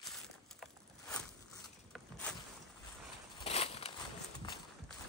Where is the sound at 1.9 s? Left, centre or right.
Centre.